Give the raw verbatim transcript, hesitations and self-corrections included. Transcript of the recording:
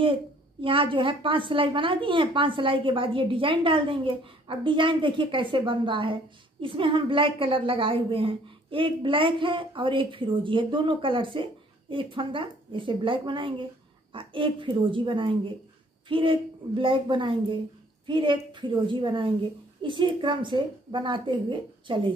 ये यहाँ जो है पांच सिलाई बना दी है। पांच सिलाई के बाद ये डिजाइन डाल देंगे। अब डिजाइन देखिए कैसे बन रहा है। इसमें हम ब्लैक कलर लगाए हुए हैं, एक ब्लैक है और एक फिरोजी है। दोनों कलर से एक फंदा जैसे ब्लैक बनाएंगे, एक फिरोजी बनाएंगे, फिर एक ब्लैक बनाएंगे, फिर एक फिरोजी बनाएंगे। इसी क्रम से बनाते हुए चले।